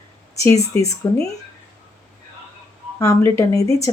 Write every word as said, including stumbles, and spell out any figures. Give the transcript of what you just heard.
Cheese తీసుకుని omelette అనేది.